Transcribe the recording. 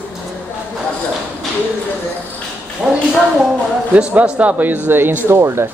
This bus stop is installed.